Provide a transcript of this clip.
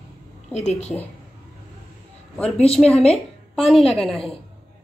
ये देखिए, और बीच में हमें पानी लगाना है।